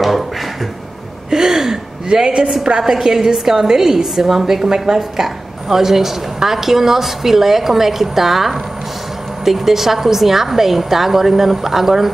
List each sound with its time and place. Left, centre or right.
1.3 s gasp: centre
2.0 s a woman's voice: right